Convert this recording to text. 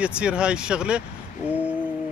تصير هاي الشغلة.